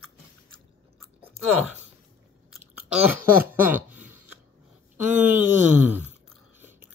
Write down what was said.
Oh. Oh. Mmm.